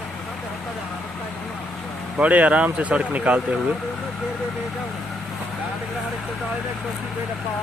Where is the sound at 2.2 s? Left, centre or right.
Centre.